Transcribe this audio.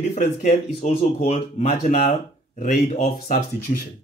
Indifference curve is also called marginal rate of substitution.